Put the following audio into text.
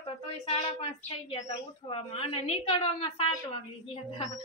તોય 5:30 થઈ ગયા હતા ઉઠવામાં અને નીકળવામાં 7 વાગી ગયા હતા.